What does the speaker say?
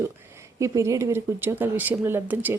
ఈ పీరియడ్ వీరికి ఉద్యోగాల విషయంలో లబ్ధం.